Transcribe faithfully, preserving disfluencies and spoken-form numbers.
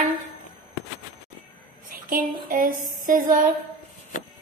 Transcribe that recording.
Second is scissor.